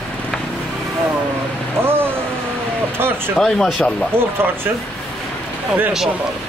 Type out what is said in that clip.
Aa, tarçın. Hay maşallah. Bol tarçın. Ver bakalım.